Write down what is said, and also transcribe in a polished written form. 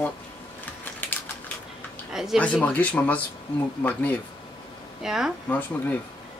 זה מרגיש ממש מגניב. Yeah? ממש מגניב.